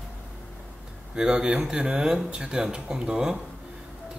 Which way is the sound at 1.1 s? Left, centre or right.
Centre.